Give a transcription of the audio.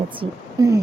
গেছি।